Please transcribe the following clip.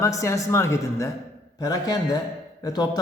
CNC marketinde, perakende ve toptan.